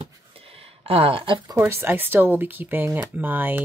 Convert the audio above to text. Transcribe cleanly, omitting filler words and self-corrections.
Of course, I still will be keeping my